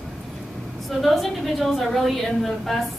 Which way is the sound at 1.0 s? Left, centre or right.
Centre.